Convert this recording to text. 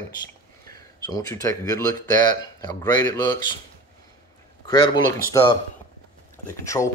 So I want you to take a good look at that, how great it looks. Incredible looking stuff. The control